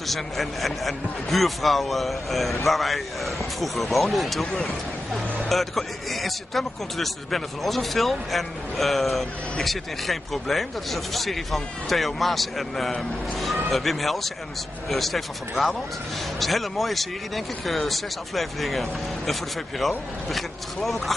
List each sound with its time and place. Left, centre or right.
0.0 s speech: centre